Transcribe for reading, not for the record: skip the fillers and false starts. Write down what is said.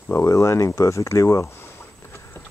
But we're landing perfectly well.